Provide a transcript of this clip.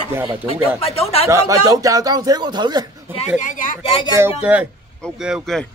Dạ bà chủ ra. Bà chủ đợi con. Bà chủ chờ con xíu con thử. Dạ. Ok.